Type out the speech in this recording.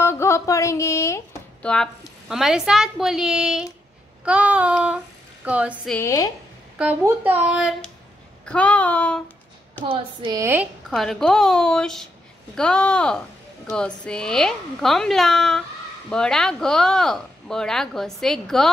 घ पढ़ेंगे। तो आप हमारे साथ बोलिए। क, क से कबूतर, ख, ख से खरगोश, ग, ग से गमला, बड़ा घ, बड़ा घ से घ।